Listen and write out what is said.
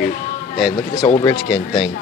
And look at this old Redskin thing.